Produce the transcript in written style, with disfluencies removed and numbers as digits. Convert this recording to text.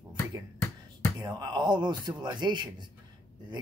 Freaking, you know, all those civilizations, they